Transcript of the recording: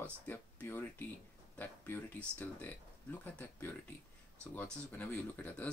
Their purity, that purity is still there. Look at that purity. So God says, whenever you look at others,